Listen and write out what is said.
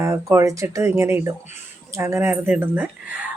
കുഴച്ചിട്ട് ഇങ്ങനെ ഇടും. അങ്ങനെയായിരുന്നു ഇടുന്നത്.